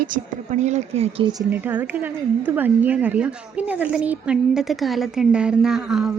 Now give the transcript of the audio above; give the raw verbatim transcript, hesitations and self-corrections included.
ചിത്രപ്പണികളൊക്കെ ആക്കി വെച്ചിട്ടുണ്ട് കേട്ടോ. അതൊക്കെ കാണാൻ എന്ത് ഭംഗിയാണെന്നറിയോ. പിന്നെ അതുപോലെ തന്നെ ഈ പണ്ടത്തെ കാലത്തുണ്ടായിരുന്ന ആ.